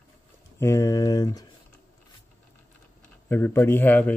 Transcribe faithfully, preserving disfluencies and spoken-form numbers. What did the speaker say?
And everybody have a